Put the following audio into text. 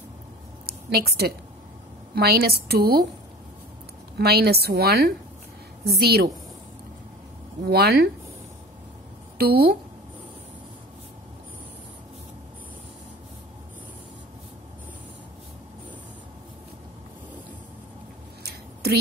Next -2 -1 0 1 2.